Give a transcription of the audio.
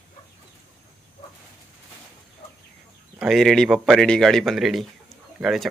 I ready, papa ready, गाडी पण ready. गाडीच्या.